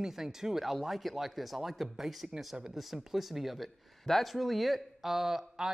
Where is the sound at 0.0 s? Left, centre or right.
Centre.